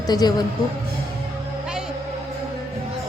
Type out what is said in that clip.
जेवण खूप.